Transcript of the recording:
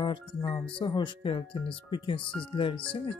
Kanalımıza hoş geldiniz. Bugün sizler için